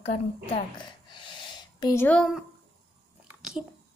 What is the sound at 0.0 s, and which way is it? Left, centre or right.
A woman's voice, left.